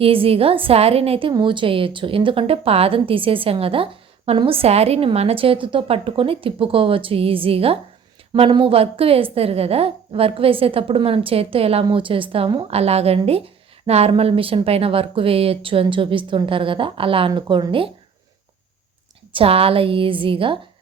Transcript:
ఈజీగా శారీని అయితే మూవ్ చేయొచ్చు. ఎందుకంటే పాదం తీసేసాం కదా, మనము శారీని మన చేతితో పట్టుకొని తిప్పుకోవచ్చు ఈజీగా. మనము వర్క్ వేస్తారు కదా, వర్క్ వేసేటప్పుడు మనం చేతితో ఎలా మూవ్ చేస్తాము అలాగండి. నార్మల్ మిషన్ పైన వర్క్ వేయొచ్చు అని చూపిస్తుంటారు కదా, అలా అనుకోండి. చాలా ఈజీగా.